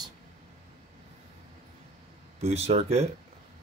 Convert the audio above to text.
Boost circuit.